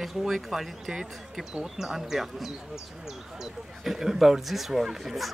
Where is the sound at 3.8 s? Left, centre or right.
Centre.